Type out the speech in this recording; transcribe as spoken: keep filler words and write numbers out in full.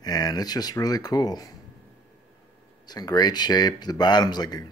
And it's just really cool. It's in great shape. The bottom's like a